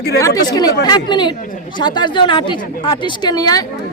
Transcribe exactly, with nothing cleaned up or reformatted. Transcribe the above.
আর্টিস্টকে নিয়ে, এক মিনিট, সাতাশ জন আর্টিস্ট আর্টিস্টকে নিয়ে।